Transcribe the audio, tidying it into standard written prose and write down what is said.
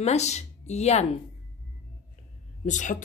مشيا، مش تحط.